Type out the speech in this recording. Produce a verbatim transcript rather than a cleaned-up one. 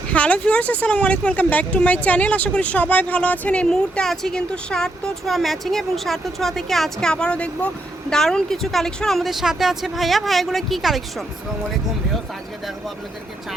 Hello viewers, আসসালামু আলাইকুম, welcome back to my channel. আশা করি সবাই ভালো আছেন। এই মুহূর্তে আছি কিন্তু সার্থ ছোঁয়া ম্যাচিং এবং সার্থ ছোঁয়া থেকে আজকে আবারও দেখব দারুণ কিছু কালেকশন। আমাদের সাথে আছে ভাইয়া। ভাইয়াগুলো কি কালেকশন? আসসালামু আলাইকুম ভিউয়ার্স, আজকে দেখাবো আপনাদেরকে।